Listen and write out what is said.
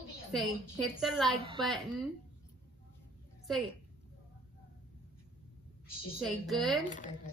Say hit the like button. Say it. Say good.